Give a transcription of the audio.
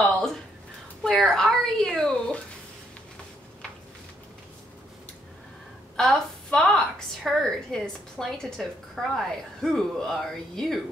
Where are you? A fox heard his plaintive cry. Who are you?